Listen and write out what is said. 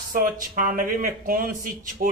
896 में कौन सी छोटी?